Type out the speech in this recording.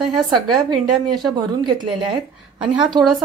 तर ह्या सगळ्या भेंड्या मी अशा भरून घेतलेल्या आहेत आणि हा थोडासा